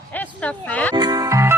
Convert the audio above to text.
Естафет.